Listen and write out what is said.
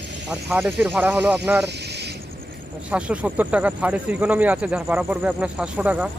আর third এসির ভাড়া হলো আপনার 770 টাকা। Third AC economy আছে, যার ভাড়া পড়বে আপনার 700 টাকা।